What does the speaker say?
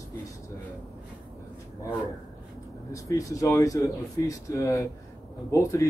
Feast tomorrow. And this feast is always a feast, both of these.